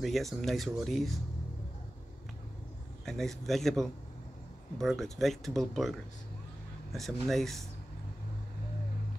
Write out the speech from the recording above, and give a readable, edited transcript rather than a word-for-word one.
We get some nice rotis and nice vegetable burgers, and some nice.